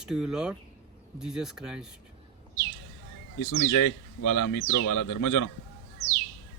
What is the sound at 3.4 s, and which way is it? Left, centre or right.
Speech, left.